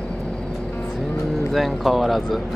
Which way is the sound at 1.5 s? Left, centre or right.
Centre.